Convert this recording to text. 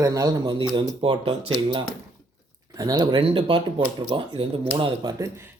நம்ம வந்து இதை வந்து போட்டோம், சரிங்களா? அதனால் ரெண்டு பார்ட்டு போட்டிருக்கோம். இது வந்து மூணாவது பார்ட்டு.